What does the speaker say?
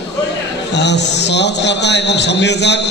सहजकर्ता एवं संयोजक।